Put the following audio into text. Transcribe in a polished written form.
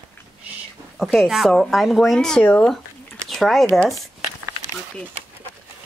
Okay, so I'm going to try this. Okay.